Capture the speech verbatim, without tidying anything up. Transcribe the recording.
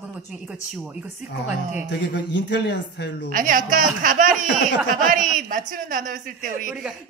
것 중에 이거 지워. 이거 쓸 것 같아. 아, 되게 그 이탈리안 스타일로. 아니, 아까 가발이 가발이 맞추는 단어였을 때 우리 우리가.